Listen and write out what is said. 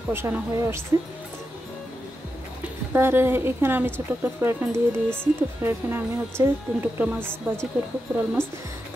কষানো হয়ে আসছে। তার এখানে আমি ছোটো একটা ফ্রাই প্যান দিয়ে দিয়েছি। তো ফ্রাই প্যানে আমি হচ্ছে 3 টুকরা মাছ ভাজি করবো, কোরাল মাছ।